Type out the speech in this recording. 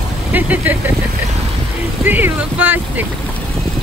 Ты лупастик.